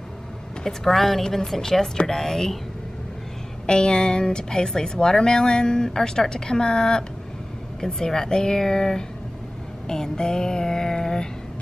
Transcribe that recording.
It's grown even since yesterday. And Paisley's watermelon are starting to come up. You can see right there and there.